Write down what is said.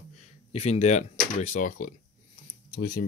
If in doubt, recycle it. Lithium.